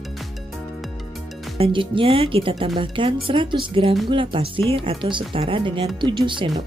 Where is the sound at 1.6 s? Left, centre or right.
Centre.